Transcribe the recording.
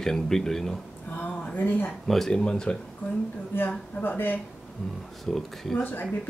Can breathe already now. Oh, really? Huh? Now it's 8 months, right? Going to, yeah, about there. So okay. Because I